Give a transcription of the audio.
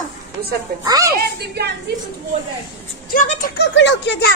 वो सब पे। दिव्यांशी कुछ बोल रहा है। चौका छक्का।